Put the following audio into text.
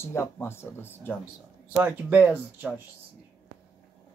Yapmazsa da canı sağ olsun. Sanki Beyazıt Çarşısı.